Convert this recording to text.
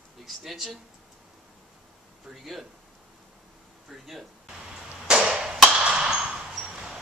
Extension, pretty good. Pretty good.